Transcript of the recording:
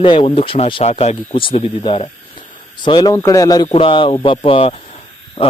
ಒಂದು ಕ್ಷಣ ಶಾಕ್ ಆಗಿ ಕುಸಿದು ಬಿದ್ದಿದ್ದಾರೆ. ಸೊ ಎಲ್ಲ ಒಂದ್ ಕಡೆ ಎಲ್ಲರಿಗೂ ಕೂಡ ಒಬ್ಬ.